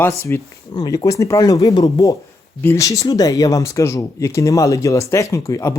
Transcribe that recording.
Вас від, ну, якогось неправильного вибору, бо більшість людей, я вам скажу, які не мали діла з технікою або